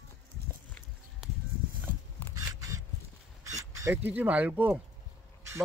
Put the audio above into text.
아끼지 말고.